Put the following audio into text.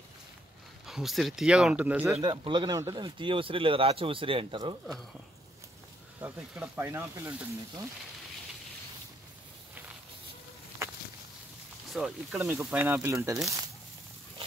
ఉసిరి తీయగా ఉంటుందా సార్? అంటే పుల్లగానే ఉంటుంది, తీయ ఉసిరి లేదా రాచ ఉసిరి అంటారు. తర్వాత ఇక్కడ పైనాపిల్ ఉంటుంది మీకు. సో ఇక్కడ మీకు పైనాపిల్ ఉంటుంది.